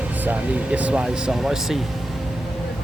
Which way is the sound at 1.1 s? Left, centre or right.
Centre.